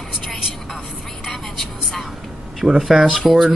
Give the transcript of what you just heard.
If you want to fast forward.